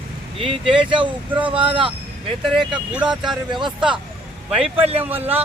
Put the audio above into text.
ఈ దేశ ఉగ్రవాద వ్యతిరేక గూఢాచార వ్యవస్థ వైఫల్యం వల్ల.